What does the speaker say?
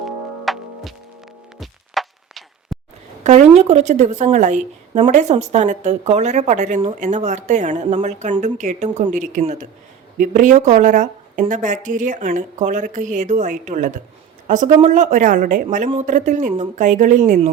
കഴിഞ്ഞ കുറച്ച് ദിവസങ്ങളായി നമ്മുടെ സംസ്ഥാനത്ത് കോളറ പടരുന്നു എന്ന വാർത്തയാണ് നമ്മൾ കണ്ടും കേട്ടും കൊണ്ടിരിക്കുന്നത്. വിബ്രിയോ കോളറ എന്ന ബാക്ടീരിയ ആണ് കോളറയ്ക്ക് ഹേതുവായിട്ടുള്ളത്. അസുഖമുള്ള ഒരാളുടെ മലമൂത്രത്തിൽ നിന്നും കൈകളിൽ നിന്നും.